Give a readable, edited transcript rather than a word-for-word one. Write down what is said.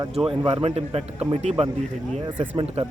جو environment impact committee بندی ہیگی ہے، اسیسمنٹ۔